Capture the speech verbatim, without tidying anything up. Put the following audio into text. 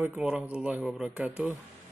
Assalamualaikum warahmatullahi wabarakatuh.